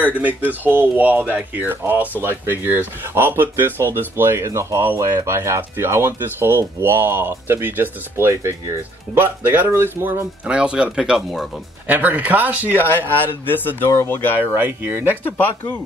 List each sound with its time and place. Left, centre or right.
0.0 s speech: right
10.4 s speech: centre
11.9 s speech: centre
13.2 s a man's voice: left
14.4 s speech: right
15.2 s a man's voice: left